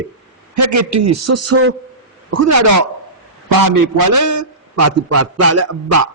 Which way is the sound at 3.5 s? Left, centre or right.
Right.